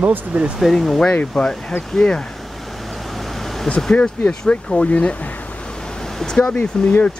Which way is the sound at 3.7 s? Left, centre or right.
Centre.